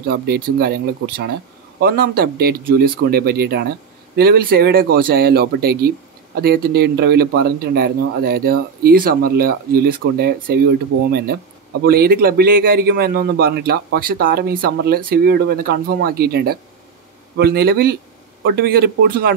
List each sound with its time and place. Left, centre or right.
0.1 s a man's voice: right